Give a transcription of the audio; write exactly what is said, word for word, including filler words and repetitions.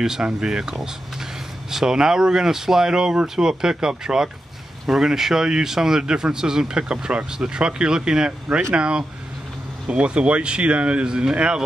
Use on vehicles. So now we're going to slide over to a pickup truck. We're going to show you some of the differences in pickup trucks. The truck you're looking at right now with the white sheet on it is an Avalanche.